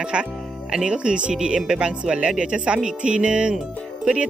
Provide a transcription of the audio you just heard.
นะคะ อันนี้ก็คือฉีด EM ไปบางส่วนแล้วเดี๋ยวจะซ้ำอีกทีนึงเพื่อที่